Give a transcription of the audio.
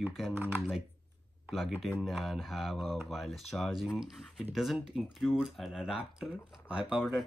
You can like plug it in and have a wireless charging. It doesn't include an adapter, high powered.